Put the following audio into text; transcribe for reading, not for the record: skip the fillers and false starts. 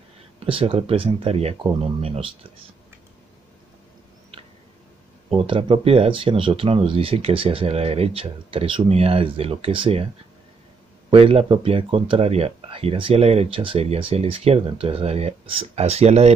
pues se representaría con un menos 3. Otra propiedad, si a nosotros nos dicen que sea hacia la derecha 3 unidades de lo que sea, pues la propiedad contraria a ir hacia la derecha sería hacia la izquierda. Entonces hacia la